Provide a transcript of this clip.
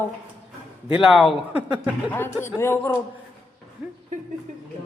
Dilaw. Ah, duyaw ko ron.